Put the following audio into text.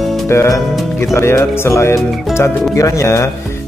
Dan kita lihat selain cantik ukirannya,